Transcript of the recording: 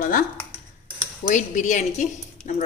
அவ்வளோதான் ஒயிட் பிரியாணிக்கு நம்மளோட.